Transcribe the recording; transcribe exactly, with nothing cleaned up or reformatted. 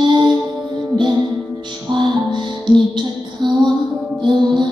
Ciebie szła, nie czekałabym na.